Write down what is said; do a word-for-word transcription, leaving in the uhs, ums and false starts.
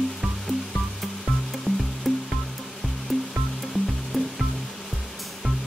(no speech)